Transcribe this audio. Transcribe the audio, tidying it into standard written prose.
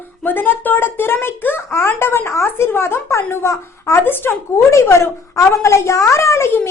மிதுனத்தோட திறமைக்கு ஆண்டவன் ஆசீர்வாதம் பண்ணுவான். அதிர்ஷ்டம் கூடி வரும். அவங்கள யாராலையுமே